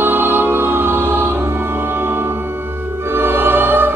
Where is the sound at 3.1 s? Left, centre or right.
Right.